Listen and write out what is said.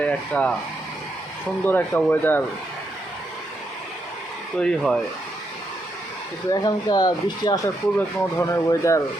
একটা সুন্দর একটা ওয়েদার তৈরি হয়, কিন্তু এখানকার বৃষ্টি আসার পূর্বে কোনো ধরনের ওয়েদার।